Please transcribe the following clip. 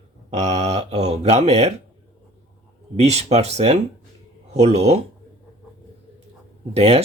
গ্রামের 20% হলো ড্যাশ।